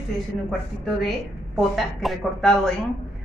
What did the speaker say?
Estoy haciendo un cuartito de pota que le he cortado en